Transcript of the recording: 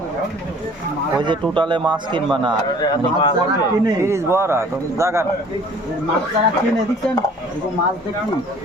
ওই যে টোটালে মাছ কিনবা না আর। মাছ যারা কিনে ফ্রিজ ভরা, কোন জায়গা না। মাছ যারা কিনে দিচ্ছেন, এরকম মাছ দেখলি।